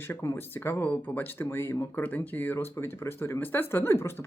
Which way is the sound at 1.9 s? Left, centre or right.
Centre.